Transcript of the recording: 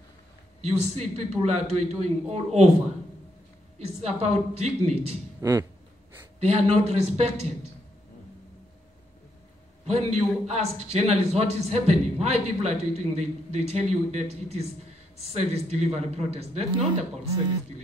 You see people are doing all over. It's about dignity. They are not respected. When you ask journalists what is happening, why people are doing, they tell you that it is service delivery protest. That's not about service delivery.